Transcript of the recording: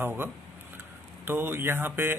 होगा। तो यहाँ पे।